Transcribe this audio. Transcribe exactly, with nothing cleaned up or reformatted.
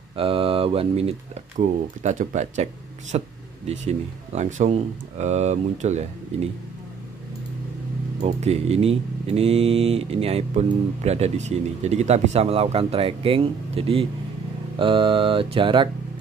Uh, one minute ago. Kita coba cek set di sini, langsung uh, muncul ya ini. Oke, ini ini ini iPhone berada di sini. Jadi kita bisa melakukan tracking. Jadi eh, jarak.